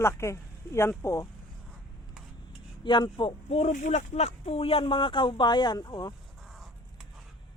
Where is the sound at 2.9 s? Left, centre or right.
Left.